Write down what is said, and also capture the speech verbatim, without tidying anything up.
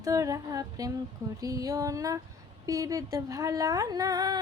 তোরা প্রেম করিও না, পীড়িত ভালা না।